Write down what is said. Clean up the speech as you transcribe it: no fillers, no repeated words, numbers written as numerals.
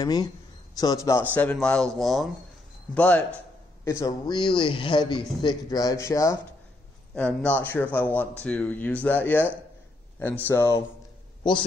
So it's about 7 miles long, but it's a really heavy, thick drive shaft, and I'm not sure if I want to use that yet. And so we'll see.